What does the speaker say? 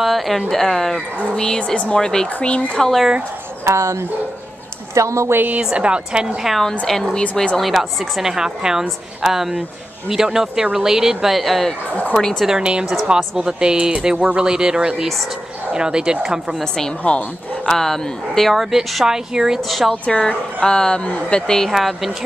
And Louise is more of a cream color. Thelma weighs about 10 pounds and Louise weighs only about 6.5 pounds. We don't know if they're related, but according to their names, it's possible that they were related, or at least, you know, they did come from the same home. They are a bit shy here at the shelter, but they have been